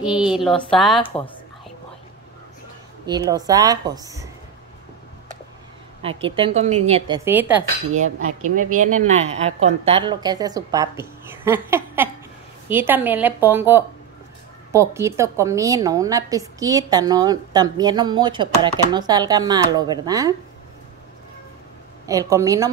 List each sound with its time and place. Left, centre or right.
0.0 s speech: centre
3.1 s a woman's voice: centre
6.0 s a woman's voice: centre
7.2 s speech: centre
8.5 s a woman's voice: right
22.0 s a woman's voice: centre